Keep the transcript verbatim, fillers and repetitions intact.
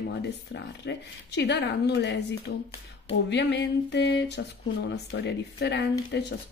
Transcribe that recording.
Ad estrarre ci daranno l'esito. Ovviamente ciascuno ha una storia differente, ciascuno